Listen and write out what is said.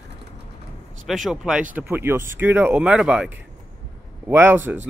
Special place to put your scooter or motorbike. Wowzers.